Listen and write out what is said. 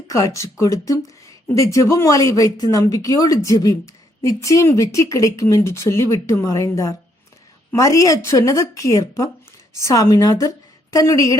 காட்சி கொடுத்து, இந்த ஜெபமாலை வைத்து நம்பிக்கையோடு ஜெபி, நிச்சயம் வெற்றி கிடைக்கும் என்று சொல்லிவிட்டு மறைந்தார். மரியா சொன்னதற்கு ஏற்ப சாமிநாதர் தன்னுடைய